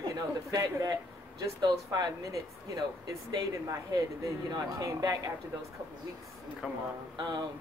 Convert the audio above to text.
You know, the fact that just those 5 minutes, you know, it stayed in my head. And then, you know, I came back after those couple weeks. Come on.